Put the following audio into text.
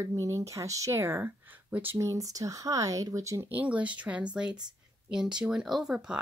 Meaning kasher, which means to hide, which in English translates into an overpot.